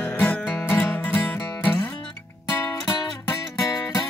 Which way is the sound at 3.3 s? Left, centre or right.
Left.